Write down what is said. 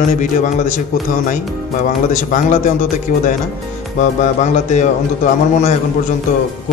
Video বাংলাদেশের কোথাও নাই, বা বাংলাদেশে বাংলাতে অন্তত কেউ দেয় না, বা বাংলাতে অন্তত আমার মনে হয় এখন পর্যন্ত।